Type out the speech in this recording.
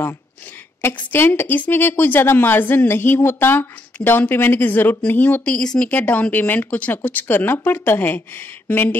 Extent, इसमें क्या कोई ज्यादा मार्जिन नहीं होता, डाउन पेमेंट की जरूरत नहीं होती, इसमें क्या डाउन पेमेंट कुछ ना कुछ करना पड़ता है।